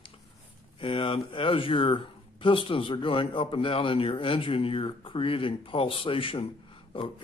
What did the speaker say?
And as your pistons are going up and down in your engine, you're creating pulsation of